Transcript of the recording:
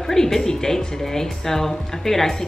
Pretty busy day today, so I figured I'd take